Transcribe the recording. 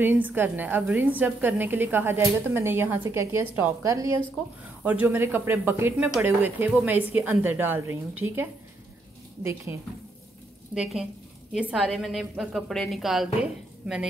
Rinse करना है। अब रिंस जब करने के लिए कहा जाएगा तो मैंने यहाँ से क्या किया, स्टॉप कर लिया उसको, और जो मेरे कपड़े बकेट में पड़े हुए थे वो मैं इसके अंदर डाल रही हूँ, ठीक है। देखें ये सारे मैंने कपड़े निकाल के मैंने।